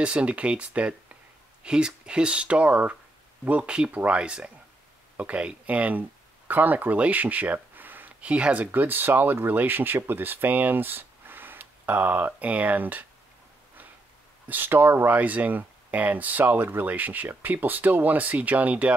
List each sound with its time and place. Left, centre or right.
0.0 s speech: right
14.5 s speech: right